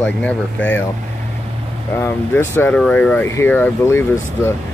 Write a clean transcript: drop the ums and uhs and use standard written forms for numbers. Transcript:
Like never fail. This Ettore right here, I believe, is the